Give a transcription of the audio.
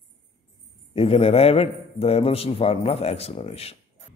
You can arrive at the dimensional formula of acceleration.